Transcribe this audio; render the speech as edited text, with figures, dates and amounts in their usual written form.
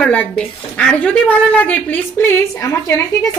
লাগবে। আর যদি ভালো লাগে প্লিজ প্লিজ আমার চ্যানেলটিকে।